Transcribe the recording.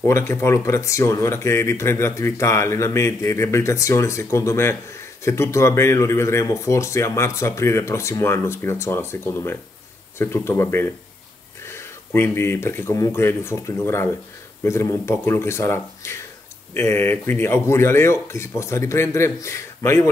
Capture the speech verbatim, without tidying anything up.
Ora che fa l'operazione, ora che riprende l'attività, allenamenti e riabilitazione, secondo me, se tutto va bene, lo rivedremo forse a marzo-aprile del prossimo anno Spinazzola, secondo me, se tutto va bene. Quindi, perché comunque è un infortunio grave, vedremo un po' quello che sarà. Eh, quindi auguri a Leo che si possa riprendere, ma io